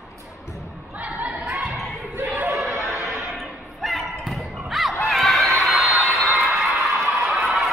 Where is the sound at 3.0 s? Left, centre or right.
Right.